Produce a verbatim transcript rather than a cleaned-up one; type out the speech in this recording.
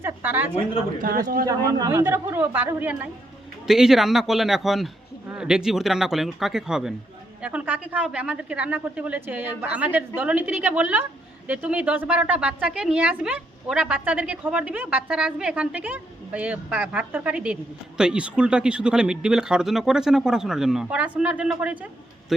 তারা আছে মহেন্দ্রপুর ও বারোহরিয়ার নাই। তো এই যে রান্না করলেন এখন, ডেকজি ভর্তি রান্না করলেন, কাকে খাওয়াবেন? এখন কাকে খাওয়াবে? আমাদেরকে রান্না করতে বলেছে। আমাদের দলনেত্রীকে বললো যে তুমি দশ বারোটা বাচ্চাকে নিয়ে আসবে, ওরা বাচ্চাদেরকে খবর দিবে, বাচ্চারা আসবে, এখান থেকে এ, বা- ভাত তরকারি দিয়ে দিবে। তো স্কুলটা কি শুধু খালি mid day meal খাওয়ার জন্য করেছে না পড়াশোনার জন্য? পড়াশোনার জন্য করেছে। তো।